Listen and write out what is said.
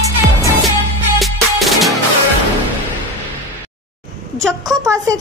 જખૌ પાસે.